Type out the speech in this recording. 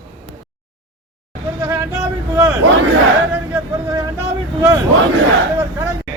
பெருந்தகை அண்ணாவின் புகழ், பேரறிஞர் பெருந்தகை அண்ணாவின் புகழ், தலைவர் கலைஞர்.